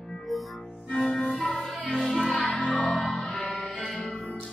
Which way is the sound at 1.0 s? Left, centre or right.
Centre.